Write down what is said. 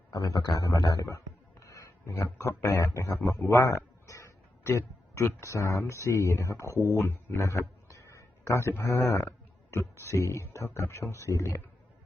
เอาเป็นปากกาธรรมดาดีกว่า นะครับ ข้อ 8 นะครับ บอกว่า 7.34 นะครับ คูณนะครับ 95.4 เท่ากับช่องสี่เหลี่ยม